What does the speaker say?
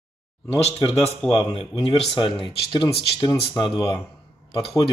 Нож твердосплавный, универсальный, 14-14 на 2. Подходит.